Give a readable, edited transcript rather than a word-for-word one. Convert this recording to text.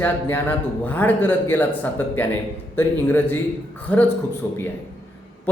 ज्ञानात वाढ करत गेलात सातत्याने तर इंग्रजी खरंच खूप सोपी आहे.